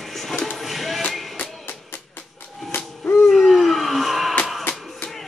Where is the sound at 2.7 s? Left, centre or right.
Left.